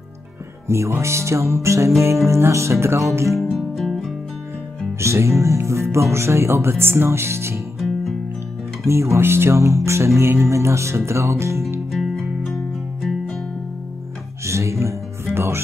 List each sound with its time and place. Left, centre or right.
0.7 s speech: right
3.4 s music: centre
5.0 s speech: right
8.8 s speech: right
11.9 s music: centre
14.4 s music: right
15.3 s music: right